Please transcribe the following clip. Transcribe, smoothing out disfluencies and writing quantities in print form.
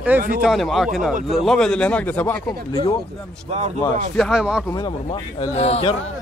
إيه في تاني معاك هنا؟ الأبيض اللي هناك ده تبعكم اللي جوا؟ ماشي. في حاجة معاكم هنا مرماح الجر؟